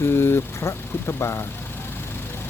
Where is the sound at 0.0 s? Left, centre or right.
Left.